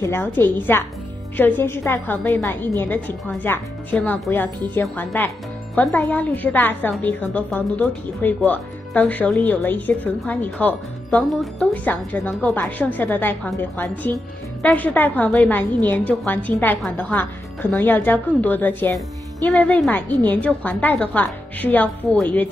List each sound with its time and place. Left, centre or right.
0.0 s a woman's voice: centre